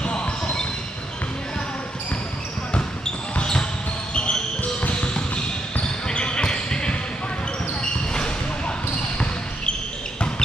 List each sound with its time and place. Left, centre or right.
0.0 s basketball bounce: left
4.1 s basketball bounce: left